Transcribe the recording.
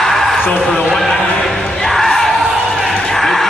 So for the 198.